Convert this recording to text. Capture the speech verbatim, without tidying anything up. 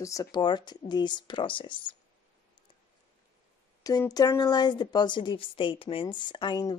To support this process. To internalize the positive statements, I